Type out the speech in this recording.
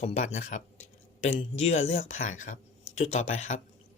มบัตินะครับ เป็นเยื่อเลือกผ่านครับ จุดต่อไปครับ